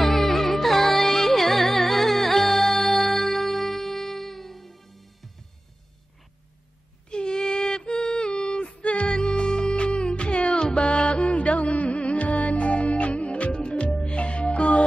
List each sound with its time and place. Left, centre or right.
0.0 s music: centre
7.1 s a sound: left
8.6 s music: left
9.2 s music: left